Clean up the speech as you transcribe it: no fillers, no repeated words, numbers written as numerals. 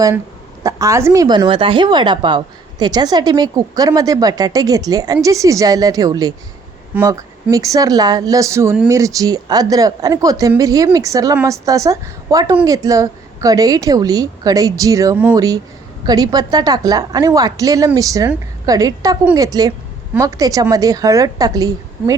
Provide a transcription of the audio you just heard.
तर आज मी बनवत आहे वडापाव. त्याच्यासाठी मी कुकरमध्ये बटाटे घेतले आणि जे शिजायला ठेवले. मग मिक्सरला लसूण, मिरची, अद्रक आणि कोथिंबीर हे मिक्सरला मस्त असं वाटून घेतलं. कढई ठेवली, कढईत जिरं, मोहरी, कढीपत्ता टाकला आणि वाटलेलं मिश्रण कढईत टाकून घेतले. मग त्याच्यामध्ये हळद टाकली, मीठ.